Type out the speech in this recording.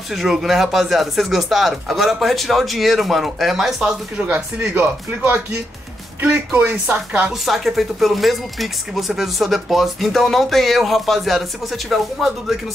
Esse jogo, né, rapaziada? Vocês gostaram? Agora, pra retirar o dinheiro, mano, é mais fácil do que jogar. Se liga, ó. Clicou aqui, clicou em sacar. O saque é feito pelo mesmo Pix que você fez o seu depósito. Então não tem erro, rapaziada. Se você tiver alguma dúvida aqui no